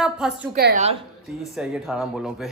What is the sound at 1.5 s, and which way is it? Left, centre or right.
Speech, centre.